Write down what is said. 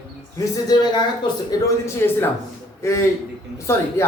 নিচে যে বেগে আঘাত করছে, এটা ওই দিন শিখেছিলাম, এই সরি।